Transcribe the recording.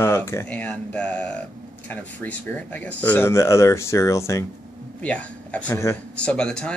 Okay. And kind of free spirit, I guess. Other than the other cereal thing. Yeah, absolutely. So by the time